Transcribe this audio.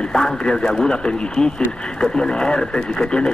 Páncreas, de aguda apendicitis, que tiene herpes y que tiene